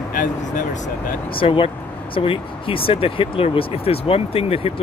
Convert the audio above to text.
As he's never said that. So what? So when he said that Hitler was, if there's one thing that Hitler